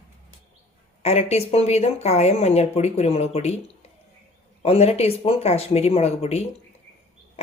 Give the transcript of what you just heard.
1/2 teaspoon വീതം കായം, മഞ്ഞൾപ്പൊടി, കുരുമുളക് പൊടി, 1.5 ടീസ്പൂൺ കാശ്മീരി മുളക് പൊടി.